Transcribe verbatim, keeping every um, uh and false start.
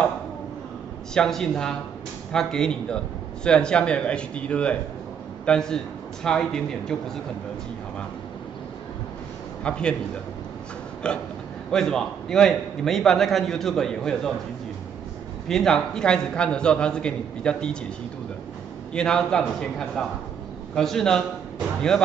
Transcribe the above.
相信他，他给你的虽然下面有个 H D，对不对？但是差一点点就不是肯德基，好吗？他骗你的。为什么？因为你们一般在看 YouTube 也会有这种情形。平常一开始看的时候，它是给你比较低解析度的，因为它让你先看到。可是呢，你会发。